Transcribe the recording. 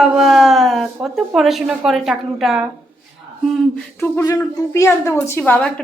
বাবা কত পড়াশোনা করে টাকলুটা। টুকুর জন্য টুপি আনতে বলছি, বাবা একটা।